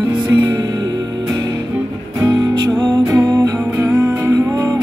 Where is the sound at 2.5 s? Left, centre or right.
Right.